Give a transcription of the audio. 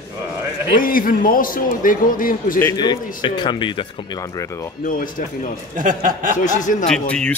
Well, even more so, they go to the Inquisition, don't they? So. It can be a Death Company Land Raider though. No, it's definitely not. So she's in that one. Do you